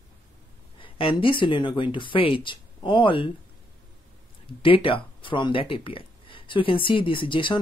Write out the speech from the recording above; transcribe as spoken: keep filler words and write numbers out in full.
And this will you know going to fetch all data from that A P I. So you can see this JSON.